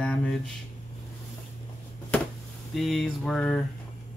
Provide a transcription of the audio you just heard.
Damage. These were